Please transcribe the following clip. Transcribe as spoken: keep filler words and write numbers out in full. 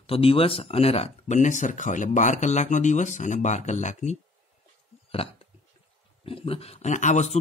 તો દિવસ અને રાત બંને સરખા હોય, એટલે બાર કલાકનો દિવસ અને બાર કલાકની રાત. અને આ વસ્તુ.